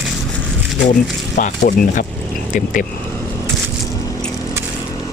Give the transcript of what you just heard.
โดนปากบนนะครับ เต็มเต็ม